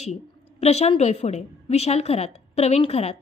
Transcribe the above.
Prashant Doiphode, Vishal Kharat, Pravin Kharat.